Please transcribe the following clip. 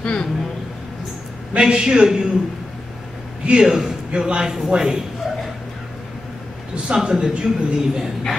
Make sure you give your life away to something that you believe in.